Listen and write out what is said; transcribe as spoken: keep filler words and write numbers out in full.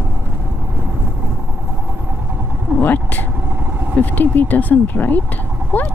What? fifty meters and right? What?